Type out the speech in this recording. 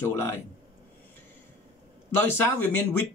ចូលហើយដោយសារវាមានវី។